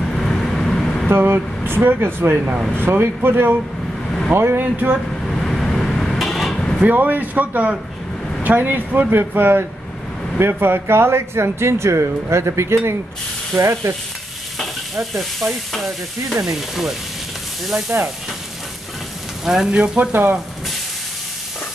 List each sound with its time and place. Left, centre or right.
0.0 s vehicle: centre
1.0 s speech: right
4.6 s a man's voice: right
5.2 s a sound: centre
6.5 s a sound: centre
6.8 s a man's voice: right
13.6 s stir: right
15.0 s stir: centre
16.4 s frying: centre
17.9 s speech: right
19.4 s frying: centre
20.1 s speech: right